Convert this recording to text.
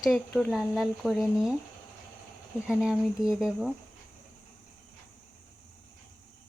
একটু লাল লাল করে নিয়ে এখানে আমি দিয়ে দেব।